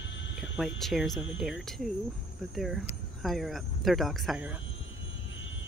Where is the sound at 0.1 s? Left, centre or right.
Left.